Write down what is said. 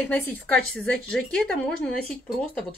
Их носить в качестве жакета, можно носить просто вот.